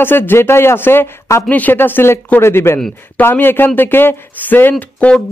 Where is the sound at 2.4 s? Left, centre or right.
Left.